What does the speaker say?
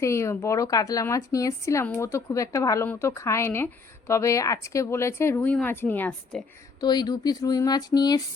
সেই বড় কাতলা মাছ নিয়ে এসেছিলাম, ও তো খুব একটা ভালো মতো খায় না, তবে আজকে বলেছে রুই মাছ নিয়ে আসতে। তো ওই 2 পিস রুই মাছ নিয়ে এসেছি।